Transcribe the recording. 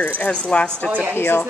Has lost its appeal.